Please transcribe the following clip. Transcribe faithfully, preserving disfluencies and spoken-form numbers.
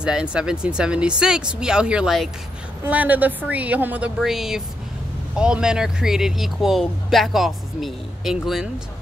That in seventeen seventy-six, we out here like, land of the free, home of the brave, all men are created equal, back off of me, England.